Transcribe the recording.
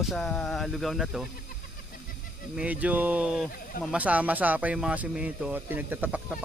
Sa lugaw na to, medyo mamasa-masa pa yung mga semento at pinagtatapak-tapak.